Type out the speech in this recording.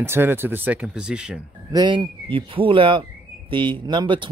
And turn it to the second position. Then you pull out the number